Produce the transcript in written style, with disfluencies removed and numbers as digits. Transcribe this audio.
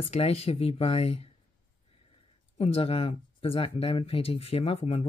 Das gleiche wie bei unserer besagten Diamond Painting Firma, wo man